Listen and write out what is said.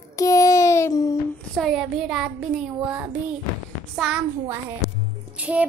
के, सॉरी अभी रात भी नहीं हुआ, अभी शाम हुआ है, 6।